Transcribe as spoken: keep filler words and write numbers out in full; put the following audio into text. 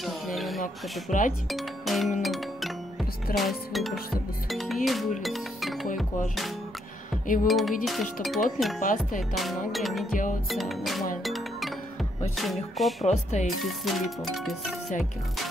Для ее ног подобрать. Я именно постараюсь выбрать, чтобы сухие были, с сухой кожей. И вы увидите, что плотной пастой там ноги, они делаются нормально. Очень легко, просто и без залипов, без всяких.